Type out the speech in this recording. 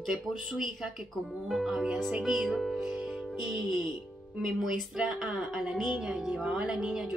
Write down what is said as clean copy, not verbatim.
Por su hija que cómo había seguido y me muestra a la niña, llevaba a la niña. Yo